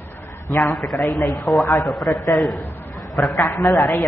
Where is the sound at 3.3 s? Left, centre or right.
Left.